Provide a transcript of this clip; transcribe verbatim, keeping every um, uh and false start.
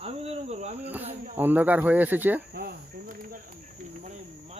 অন্ধকার হয়ে এসেছে।